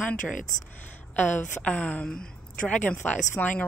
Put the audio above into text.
Hundreds of dragonflies flying